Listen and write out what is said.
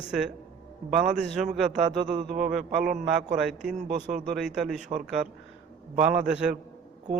বাংলাদেশি শ্রমিকরা তা যথাযথভাবে পালন না করায় 3 বছর ধরে ইতালি সরকার বাংলাদেশের।